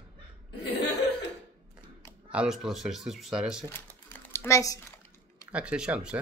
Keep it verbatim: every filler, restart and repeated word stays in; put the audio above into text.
Άλλος ποδοσφαιριστής που σ' αρέσει; Μέσι. Α, ξέρεις άλλους, ε.